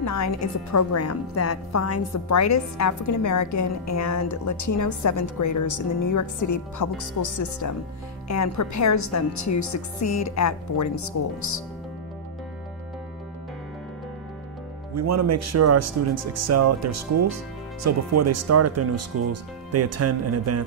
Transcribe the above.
Nine is a program that finds the brightest African American and Latino seventh graders in the New York City public school system and prepares them to succeed at boarding schools. We want to make sure our students excel at their schools, so before they start at their new schools, they attend an advanced